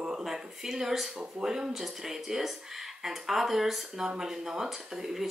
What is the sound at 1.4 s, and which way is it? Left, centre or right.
Speech, centre.